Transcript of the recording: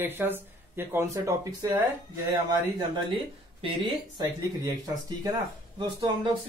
Reactions ये कौन से टॉपिक से है? ये है हमारी generally pericyclic reactions, ठीक है ना दोस्तों। हम लोग